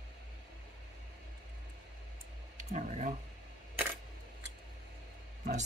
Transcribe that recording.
There we go. Nice.